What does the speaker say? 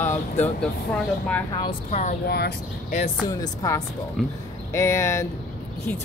The front of my house power washed as soon as possible. And he